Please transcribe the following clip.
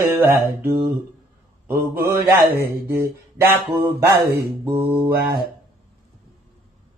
Àdó Ògúndàwédé dákò bá ègbò wa.